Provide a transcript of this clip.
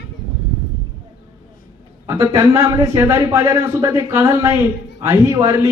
आता त्यांना म्हणजे शेजारी पाजाऱ्यांना सुद्धा ते कळालं नाही, आई वारली.